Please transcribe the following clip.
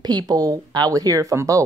People, I would hear from both.